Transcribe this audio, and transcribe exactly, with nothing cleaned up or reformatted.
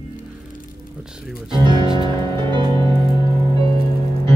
Let's see what's next.